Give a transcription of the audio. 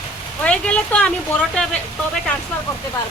হয়ে গেলে তো আমি বড় টবে ট্রান্সফার করতে পারবো।